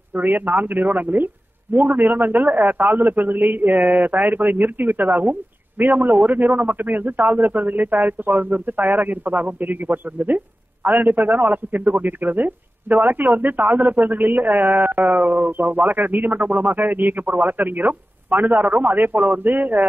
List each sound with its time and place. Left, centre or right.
0.1 s speech: right